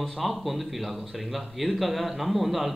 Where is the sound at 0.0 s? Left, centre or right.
Centre.